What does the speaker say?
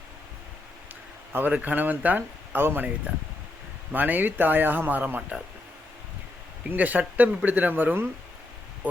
அவர் கணவன் தான், அவ மனைவி தான். மனைவி தாயாக மாற மாட்டாள். இங்கே சட்டம் இப்படி தினம் வரும்.